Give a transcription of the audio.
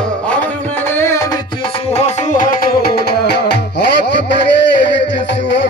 हाथ मेरे विच सुहा सुहा चोला। हाथ मेरे विच सुहा।